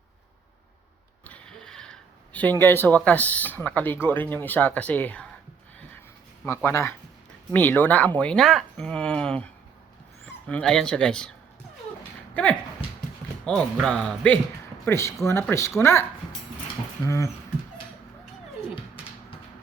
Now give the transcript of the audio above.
So yun guys, sa wakas, nakaligo rin yung isa kasi makwa na. Milo na, amoy na. Ayan siya guys. Come here. Oh, grabe. Presko na, presko na.